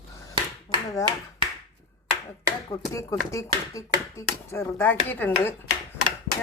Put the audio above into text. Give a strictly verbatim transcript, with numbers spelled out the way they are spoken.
നമ്മളിതാ ഒക്കെ കുത്തി കുത്തി കുത്തി കുത്തി ചെറുതാക്കിയിട്ടുണ്ട്.